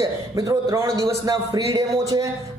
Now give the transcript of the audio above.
મિત્રો, 3 દિવસના free demo છે.